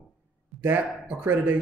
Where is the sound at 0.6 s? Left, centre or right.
Right.